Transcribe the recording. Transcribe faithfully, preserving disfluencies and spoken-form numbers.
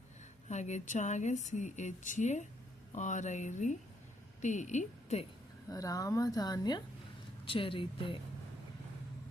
ಹಾಗೆ ಚಾಗೆ C H A R I ರಿ T E ತೆ, ರಾಮಧಾನ್ಯ ಚರಿತೆ.